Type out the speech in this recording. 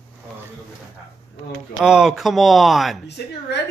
Hold on, let me go get my hat. Oh, God. Oh, come on. You said you're ready.